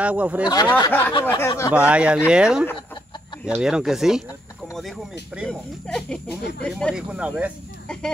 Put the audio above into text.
Agua fresca. Vaya, ¿vieron? ¿Ya vieron que sí? Como dijo mi primo dijo una vez.